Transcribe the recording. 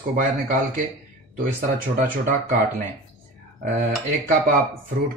को बाहर निकाल के तो इस तरह छोटा छोटा काट लें। 1 कप आप फ्रूट।